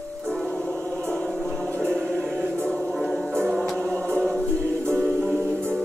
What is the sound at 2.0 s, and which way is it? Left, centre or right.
Choir, centre.